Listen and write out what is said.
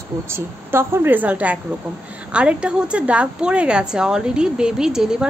করছি, তখন রেজাল্টটা একরকম। আরেকটা হচ্ছে দাগ পড়ে গেছে, already baby deliver.